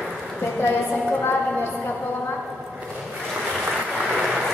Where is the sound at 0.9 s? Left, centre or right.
Left.